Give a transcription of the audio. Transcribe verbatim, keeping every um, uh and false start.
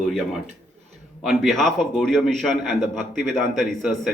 Gaudiya Math. On behalf of Gaudiya Mission and the Bhaktivedanta Research Center,